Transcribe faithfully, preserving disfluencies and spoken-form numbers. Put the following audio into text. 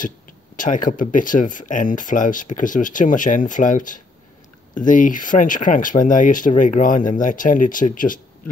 To take up a bit of end float, because there was too much end float. The French cranks, when they used to regrind them, they tended to just